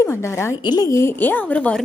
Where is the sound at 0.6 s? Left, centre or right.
Left.